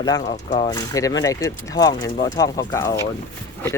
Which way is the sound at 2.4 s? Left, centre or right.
Centre.